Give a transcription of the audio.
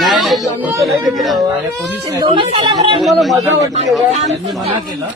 अरे, कोणीच नाही. तुम्हाला मजा वाटते का? त्यांनी मना केलं.